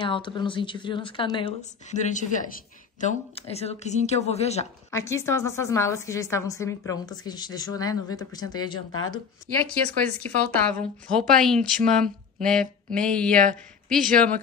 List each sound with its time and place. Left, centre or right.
0.0 s a woman's voice: centre
8.7 s speech: left
10.0 s speech: centre